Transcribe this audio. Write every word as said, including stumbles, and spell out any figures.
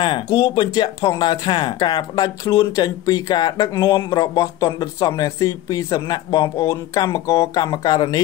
គួរបញ្ជាក់ផងដែរថា ការផ្ដាច់ខ្លួនចេញពីការដឹកនាំរបស់ទណ្ឌិតសំរងស៊ីពីសំណាក់បងប្អូនកម្មករកម្មការិនី។